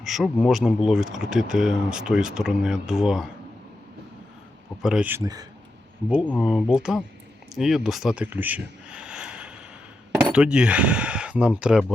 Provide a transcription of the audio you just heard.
Щоб можна було відкрутити з тої сторони два поперечних болта і достати ключі. Тоді нам треба.